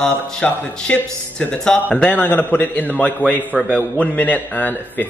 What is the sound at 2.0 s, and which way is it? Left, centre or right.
A man's voice, left.